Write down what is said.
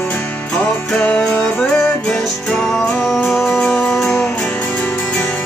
all covered with straw.